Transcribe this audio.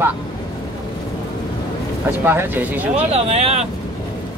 啊，100遐一个先收钱。我两个啊。